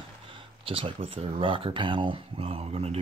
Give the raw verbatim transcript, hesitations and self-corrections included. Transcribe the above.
Just like with the rocker panel, uh, we're gonna do.